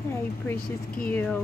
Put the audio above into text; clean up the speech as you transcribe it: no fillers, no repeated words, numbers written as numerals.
Hey, precious girl.